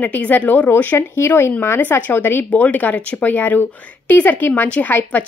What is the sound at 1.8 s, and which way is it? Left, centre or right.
Speech, left.